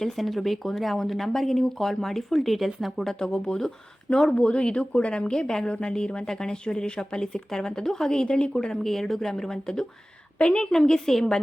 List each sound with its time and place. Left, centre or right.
0.0 s speech: centre
3.2 s speech: centre
10.3 s a woman's voice: left
10.7 s speech: centre